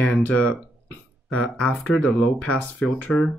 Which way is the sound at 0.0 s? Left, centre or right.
Centre.